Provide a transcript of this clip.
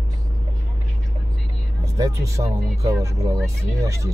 Îți dai tu seama, mânca-v-aș gura voastră, nu știe.